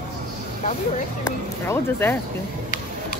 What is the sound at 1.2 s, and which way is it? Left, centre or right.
Speech, centre.